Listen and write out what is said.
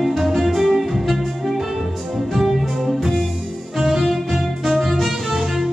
(no speech)